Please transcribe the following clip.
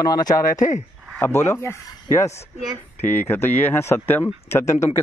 बनवाना चाह रहे थे? अब बोलो। यस। यस। ठीक है, तो ये हैं सत्यम। सत्यम, तुम किस